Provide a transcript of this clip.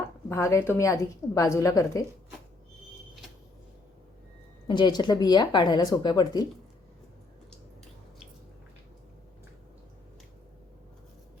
भाग आहे तो मी आधी बाजूला करते, म्हणजे याच्यातल्या बिया काढायला सोप्या पडतील.